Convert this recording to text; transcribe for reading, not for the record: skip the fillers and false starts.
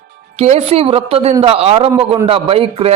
KC ವೃತ್ತದಿಂದ ಆರಂಭಗೊಂಡ bike.